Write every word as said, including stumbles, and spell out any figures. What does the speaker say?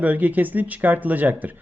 Bölge kesilip çıkartılacaktır.